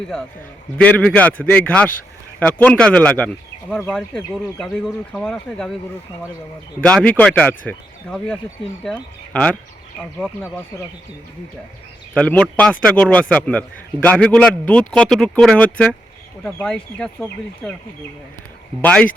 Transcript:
বিঘা আছে আমার। 1.5 বিঘা আছে। এই ঘাস কোন কাজে লাগান? আমার বাড়িতে গাভী গরুর খামার আছে, গাভী গরুর খামারে ব্যবহার করি। গাভী কয়টা আছে? গাভী আছে 3টা। আর? আর বকনা বাছুর আছে 2টা। তাহলে মোট 5টা গরু আছে আপনার। গাভীগুলার দুধ কতটুকু করে হচ্ছে? ওটা 22 লিটার 24 লিটার দুধ হয়। 22।